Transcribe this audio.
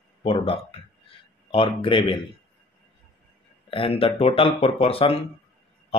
product or gravel, and the total proportion.